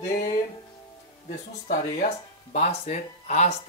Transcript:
De sus tareas va a ser hasta